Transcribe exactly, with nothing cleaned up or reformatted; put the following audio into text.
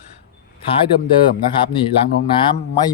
ท้ายเดิมๆนะครับ นี่รางนองน้ำไม่